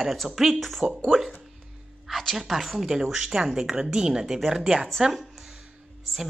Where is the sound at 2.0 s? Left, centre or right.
Centre.